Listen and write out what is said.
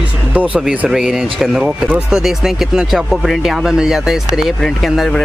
220 रुपये की रेंज के अंदर। ओके दोस्तों देखते हैं कितना अच्छा आपको प्रिंट यहाँ पे मिल जाता है। इस तरह ये प्रिंट के अंदर।